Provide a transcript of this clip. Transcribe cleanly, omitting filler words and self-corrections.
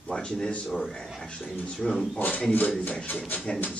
watching this or actually in this room, or anybody that's actually attended this.